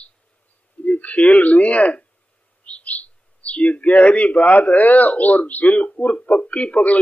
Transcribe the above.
ये खेल नहीं है, ये गहरी बात है और बिल्कुल पक्की पकड़।